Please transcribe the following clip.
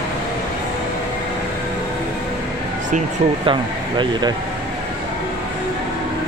Xin Phu Tăng là gì đây?